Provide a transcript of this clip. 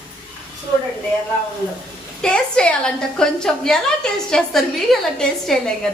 చూడండి ఎలా ఉందో. టేస్ట్ చేయాలంట కొంచెం. ఎలా టేస్ట్ చేస్తారు? వీడియోలో టేస్ట్ చేయలేం కదా.